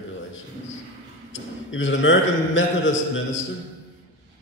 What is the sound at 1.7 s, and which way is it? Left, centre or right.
Speech, left.